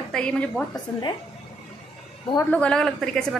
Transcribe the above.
लगता है, ये मुझे बहुत पसंद है। बहुत लोग अलग अलग तरीके से।